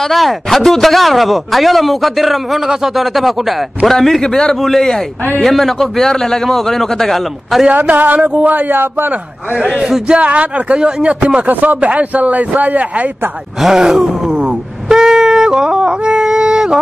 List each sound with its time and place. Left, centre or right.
0.1 s a man's voice: centre
7.7 s speech: right
9.7 s speech: centre
10.0 s speech: right
11.4 s speech: right
13.7 s groan: centre